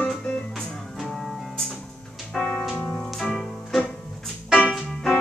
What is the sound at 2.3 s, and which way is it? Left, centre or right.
Music, centre.